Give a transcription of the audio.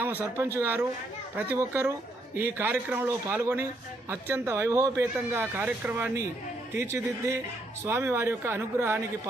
గ్రామ సర్పంచ్ గారు ప్రతి ఒక్కరూ ఈ కార్యక్రమంలో పాల్గొని అత్యంత వైభవపేతంగా కార్యక్రమాన్ని తీర్చిదిద్ది స్వామివారి యొక్క అనుగ్రహానికి.